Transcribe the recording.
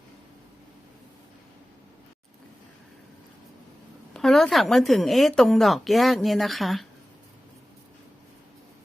พอเราถักมาถึงตรงดอกแยกเนี่ยนะคะ